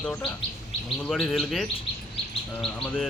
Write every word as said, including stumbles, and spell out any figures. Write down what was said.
ওটা মঙ্গলবাড়ি রেলগেট আমাদের।